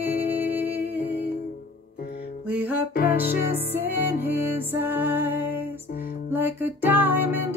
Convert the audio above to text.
We are precious in His eyes, like a diamond.